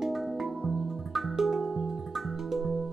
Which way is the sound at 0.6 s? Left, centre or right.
Centre.